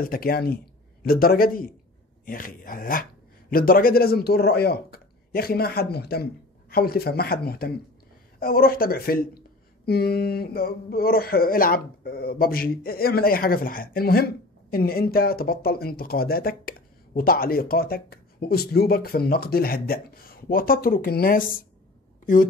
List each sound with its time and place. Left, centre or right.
0.0 s speech: left